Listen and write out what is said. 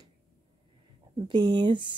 These.